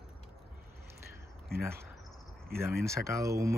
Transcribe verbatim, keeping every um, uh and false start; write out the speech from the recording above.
Mirad. Y también he sacado un